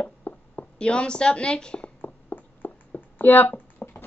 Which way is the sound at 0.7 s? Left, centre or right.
Centre.